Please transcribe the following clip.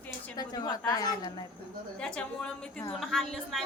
Tension मध्ये होता. त्याच्यामुळे काय आला नाही. त्याच्यामुळं मी तिथून हल्लेच नाही.